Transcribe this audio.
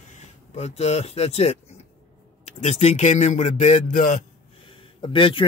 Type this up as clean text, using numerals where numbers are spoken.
But that's it. This thing came in with a bad